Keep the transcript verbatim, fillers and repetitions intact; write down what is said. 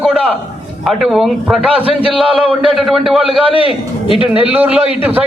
కూడా అటు ప్రకాశం జిల్లాలో ఉండేటటువంటి వాళ్ళు కానీ, ఇటు నెల్లూరులో ఇటు సైడ్.